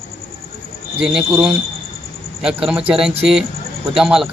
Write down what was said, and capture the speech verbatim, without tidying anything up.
जेणेकरून त्या कर्मचाऱ्यांचे व त्या मालका.